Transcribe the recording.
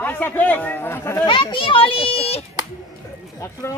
Happy Holi.